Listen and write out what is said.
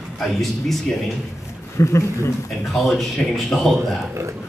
I used to be skinny, and college changed all of that.